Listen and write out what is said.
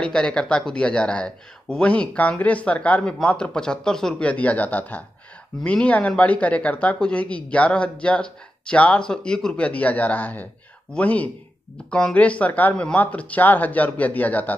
कार्यकर्ता को दिया जा रहा है। वहीं कांग्रेस सरकार में मात्र 7500 रुपया दिया जाता था। मिनी आंगनबाड़ी कार्यकर्ता को जो है कि 11,401 रुपया दिया जा रहा है। वहीं कांग्रेस सरकार में मात्र 4,000 रुपया दिया जाता।